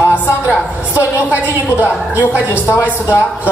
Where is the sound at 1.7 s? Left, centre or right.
Right.